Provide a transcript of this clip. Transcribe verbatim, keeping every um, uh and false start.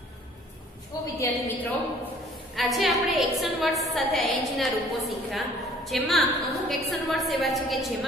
તો વિદ્યાર્થી મિત્રો, આજે આપણે એક્શન વર્ડ્સ સાથે આઈએનજી ના રૂપો શીખ્યા, જેમાં અમુક એક્શન વર્ડ્સ એવા છે કે જેમાં.